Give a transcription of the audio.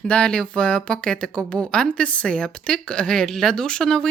Далі в пакетику був антисептик, гель для душу.